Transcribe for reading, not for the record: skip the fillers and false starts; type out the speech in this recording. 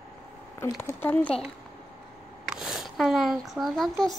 And put them there. And then close up the